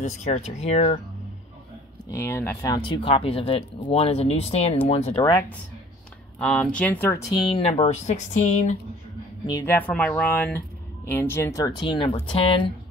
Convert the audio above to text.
This character here, and I found two copies of it. One is a newsstand and one's a direct. Gen 13, number 16. Needed that for my run. And Gen 13, number 10.